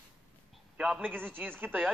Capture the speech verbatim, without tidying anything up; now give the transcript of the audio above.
क्या आपने किसी चीज की तैयारी?